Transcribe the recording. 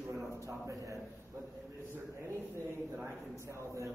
Right off the top of my head, but is there anything that I can tell them?